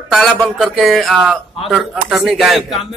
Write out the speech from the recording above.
ताला बंद करके अटर्नी गायब है।